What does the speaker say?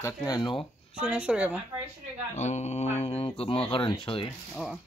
Kat nga, no? Sino istorya mo? Ang mga karanso eh. Oo.